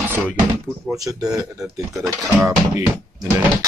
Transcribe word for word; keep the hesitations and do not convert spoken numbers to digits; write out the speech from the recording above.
So you're gonna put water there, and then they're gonna come in, and then.